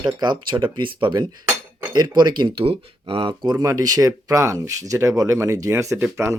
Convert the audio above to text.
Cup 6টা piece পাবেন। এরপরে কিন্তু কোরমা ডিশের প্রাণ যেটা বলে, মানে ডিনার সেটের প্রাণ।